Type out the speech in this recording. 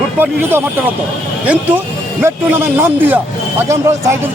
লুটপাট তো আমারটা কত, কিন্তু মেট্রো নামের নাম দিয়া আগে আমরা সাইডে।